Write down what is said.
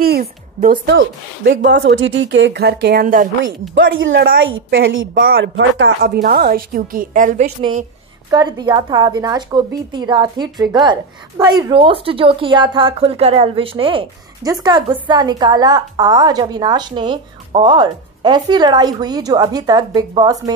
दोस्तों, big boss OTT के घर के अंदर हुई बड़ी लड़ाई। पहली बार भड़का अविनाश, क्योंकि एलविश ने कर दिया था अविनाश को बीती रात ही ट्रिगर। भाई रोस्ट जो किया था खुलकर एलविश ने, जिसका गुस्सा निकाला आज अविनाश ने, और ऐसी लड़ाई हुई जो अभी तक बिग बॉस में।